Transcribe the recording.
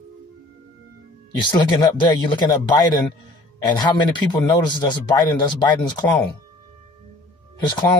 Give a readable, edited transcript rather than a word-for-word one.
You're looking up there, you're looking at Biden, and how many people notice that's Biden, that's Biden's clone. His clone.